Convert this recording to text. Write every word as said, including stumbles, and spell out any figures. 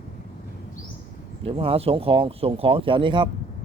เดี๋ยวมาหาส่งของส่งของแถวนี้ครับ